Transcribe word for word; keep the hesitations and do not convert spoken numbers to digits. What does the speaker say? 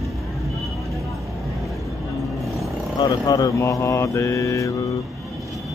हर हर Mahadev.